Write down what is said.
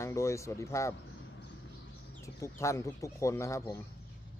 างโดยสวัสดิภาพ ทุกๆท่านทุกๆคนนะครับผม